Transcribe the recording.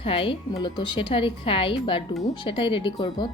খাই, মূলত সেটারই খাই বা ডো, সেটাই রেডি করব।